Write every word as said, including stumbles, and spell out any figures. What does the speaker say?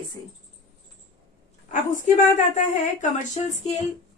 से। अब उसके बाद आता है कमर्शियल स्केल।